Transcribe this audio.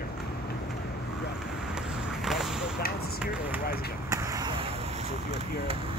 Right, so if it bounces here, it'll rise again. So if you're here,